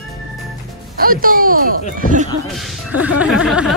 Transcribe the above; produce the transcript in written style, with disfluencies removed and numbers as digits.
アウト。